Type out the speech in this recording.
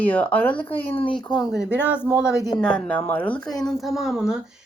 Aralık ayının ilk 10 günü biraz mola ve dinlenme ama Aralık ayının tamamını